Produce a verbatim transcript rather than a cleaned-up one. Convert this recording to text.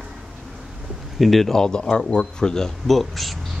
He did all the artwork for the books.